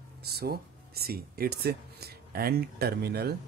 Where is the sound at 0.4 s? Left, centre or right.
Right.